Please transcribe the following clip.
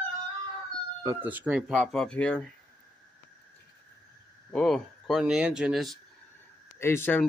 Let the screen pop up here. Oh, according to the engine, is A7.